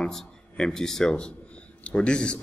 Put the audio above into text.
Empty cells. So this is